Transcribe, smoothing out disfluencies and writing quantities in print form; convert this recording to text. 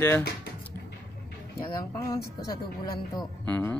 Ya gampang untuk 1 bulan tuh.